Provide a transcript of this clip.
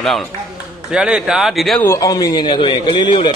နော်ဆရာလေးဒါဒီတက်ကိုအောင်မြင်နေတယ်ဆိုရင်ကလေးလေးကိုလည်း။